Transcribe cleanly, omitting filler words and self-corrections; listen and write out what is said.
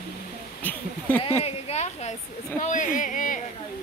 É, agarra. Esse pau é.